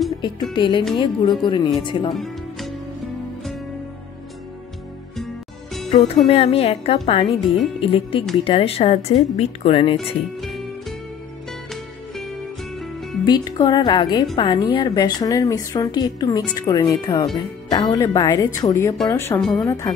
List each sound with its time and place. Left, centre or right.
0.2 s a woman's voice: centre
2.1 s music: centre
5.9 s a woman's voice: centre
9.9 s speech: centre
13.2 s a woman's voice: centre